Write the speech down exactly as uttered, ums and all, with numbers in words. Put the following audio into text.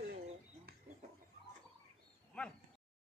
Man.